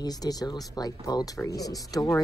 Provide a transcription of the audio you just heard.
Use digital display folds for easy storage.